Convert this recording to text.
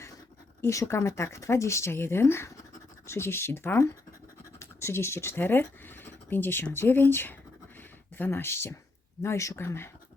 I szukamy tak, 21, 32, 34, 59, 12. No i szukamy.